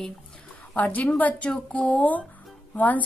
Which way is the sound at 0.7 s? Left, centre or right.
Left.